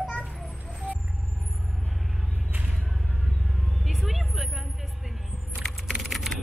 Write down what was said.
Ni sunyi pula Jalan Chester ni.